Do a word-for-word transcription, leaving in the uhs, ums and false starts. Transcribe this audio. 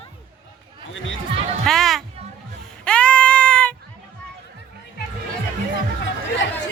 হ্যাঁ। এই!